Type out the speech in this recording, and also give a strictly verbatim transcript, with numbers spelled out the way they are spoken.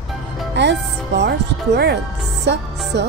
S for squirrel, S, S,